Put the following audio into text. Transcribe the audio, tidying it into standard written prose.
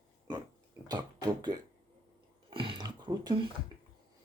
Так, поки накрутимо.